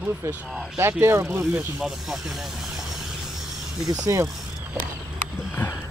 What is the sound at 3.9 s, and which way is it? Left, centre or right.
Speech, right.